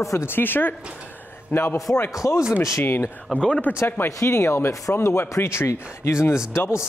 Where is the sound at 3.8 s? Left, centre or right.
Left.